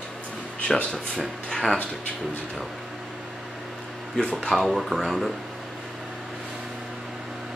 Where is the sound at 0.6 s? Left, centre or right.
Centre.